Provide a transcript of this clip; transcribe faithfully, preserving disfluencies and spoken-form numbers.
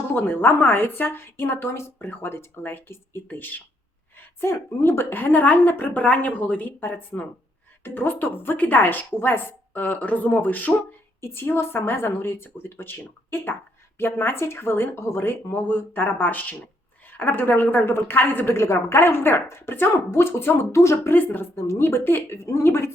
Шаблони ламаються, і натомість приходить легкість і тиша. Це ніби генеральне прибирання в голові перед сном. Ти просто викидаєш увесь е, розумовий шум, і тіло саме занурюється у відпочинок. І так, п'ятнадцять хвилин говори мовою тарабарщини. При цьому будь у цьому дуже пристрасним, ніби ти ніби від.